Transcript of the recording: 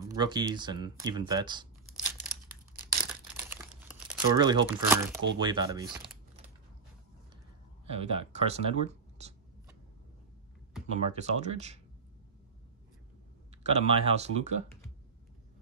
Rookies and even vets. So we're really hoping for gold wave out of these. And we got Carsen Edwards, LaMarcus Aldridge. Got a My House Luka.